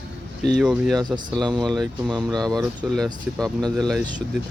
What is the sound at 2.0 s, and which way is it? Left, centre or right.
Speech, centre.